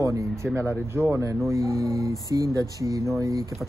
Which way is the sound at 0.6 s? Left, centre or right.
Right.